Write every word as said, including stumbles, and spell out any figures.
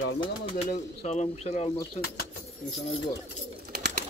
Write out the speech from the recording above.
Almak ama böyle sağlam kuşları alması insana zor.